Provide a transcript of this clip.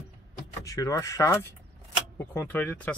Tirou a chave, o controle de tração.